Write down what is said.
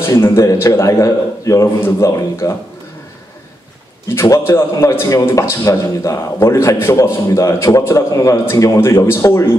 수 있는데 제가 나이가 여러분들보다 어리니까. 이 조갑제닷컴 같은 경우도 마찬가지입니다. 멀리 갈 필요가 없습니다. 조갑제닷컴 같은 경우도 여기 서울